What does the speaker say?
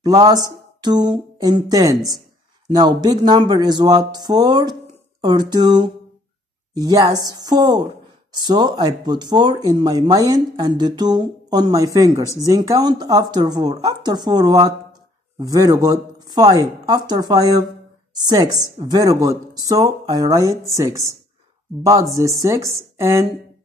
Plus 2 in tens. Now big number is what? 4 or 2? Yes, 4. So I put 4 in my mind and 2 on my fingers. Then count after 4. After 4 what? Very good. 5. After 5, 6. Very good. So I write 6. But the 6 in